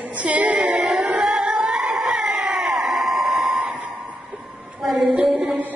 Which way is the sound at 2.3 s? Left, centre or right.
Centre.